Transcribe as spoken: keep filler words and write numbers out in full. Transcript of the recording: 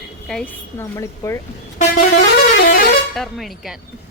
Guys, നമ്മളിപ്പോൾ sweater മേടിക്കാൻ.